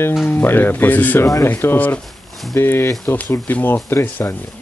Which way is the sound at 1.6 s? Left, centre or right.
Left.